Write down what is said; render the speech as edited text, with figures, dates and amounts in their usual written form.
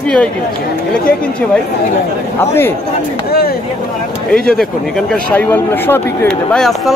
হয়ে গেছে। এগুলো কে কিনছে ভাই? আপনি? এই যে দেখুন এখানকার শাহিওয়ালগুলো সব বিক্রি হয়ে গেছে। ভাই আসসালাম।